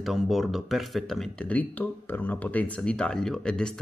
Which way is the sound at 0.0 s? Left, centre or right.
Centre.